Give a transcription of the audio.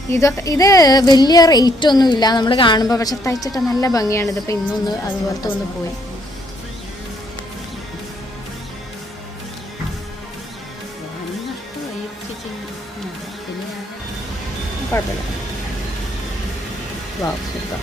ഇത് വലിയ റേറ്റ് ഒന്നുമില്ല നമ്മൾ കാണുമ്പോൾ, പക്ഷെ തയ്ച്ചിട്ട് നല്ല ഭംഗിയാണ്. ഇതിപ്പോൾ ഇന്നൊന്ന് അതുപോലത്തെ ഒന്ന് പോയി. കുഴപ്പമില്ല. Wow, super.